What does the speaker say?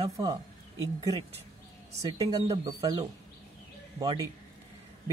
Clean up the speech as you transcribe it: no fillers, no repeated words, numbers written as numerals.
Of a egret sitting on the buffalo body.